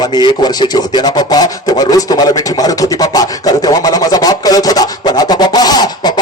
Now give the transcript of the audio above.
मी 1 वर्षाची होते ना पप्पा, तेव्हा रोज तुम्हाला मिठी मारत होती पप्पा, कारण तेव्हा मला माझा बाप कळत होता. पण आता पप्पा, पप्पा.